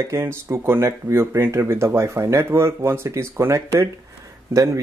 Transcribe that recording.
Seconds to connect your printer with the Wi-Fi network. Once it is connected, then